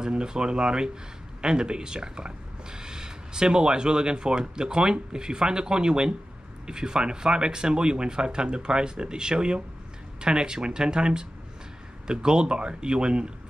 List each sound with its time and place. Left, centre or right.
0.0 s speech: right